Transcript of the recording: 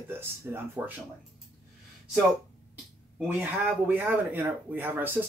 This, unfortunately. So when we have what we have in our system.